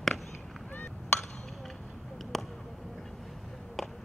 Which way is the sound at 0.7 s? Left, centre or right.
Left.